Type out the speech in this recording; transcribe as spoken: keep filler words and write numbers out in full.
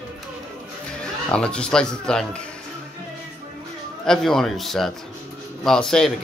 And I'd just like to thank everyone who said, well, I'll say it again.